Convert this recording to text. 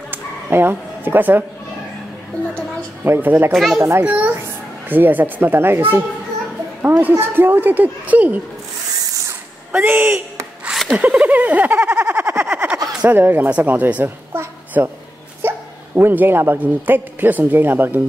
Voyons, c'est quoi ça? Une motoneige. Oui, il faisait de la course de motoneige. Course. Puis il y a sa petite motoneige aussi. Oh, c'est cute, c'est tout petit. Vas-y! Ça, là, j'aimerais ça conduire ça. Quoi? Ça. Ça? Ou une vieille Lamborghini. Peut-être plus une vieille Lamborghini.